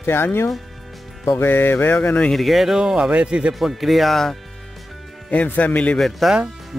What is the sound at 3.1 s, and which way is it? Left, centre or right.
Speech, right.